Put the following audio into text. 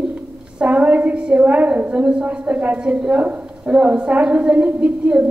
सामाजिक सेवा र जनस्वास्थ्यका क्षेत्र र सार्वजनिक वित्तीय।